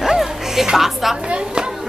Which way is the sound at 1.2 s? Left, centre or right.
Right.